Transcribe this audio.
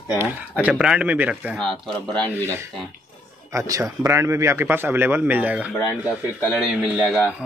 अच्छा, ब्रांड में भी रखते हैं? हाँ, थोड़ा ब्रांड भी रखते हैं। अच्छा, ब्रांड में भी आपके पास अवेलेबल मिल जाएगा। ब्रांड का फिर कलर भी मिल जाएगा।